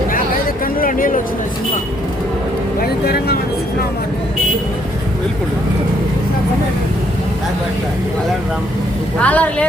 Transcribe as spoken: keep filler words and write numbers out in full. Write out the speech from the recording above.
నాకైతే కన్నులో నీళ్ళు వచ్చినాయి. సినిమా భయంకరంగా ఉంది సినిమా మాత్రం. వెళ్ళిపోండి. కళ్యాణ్ రామ్.